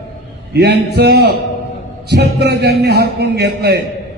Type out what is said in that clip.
यांचं छत्र ज्यांनी हरपून घेतलंय.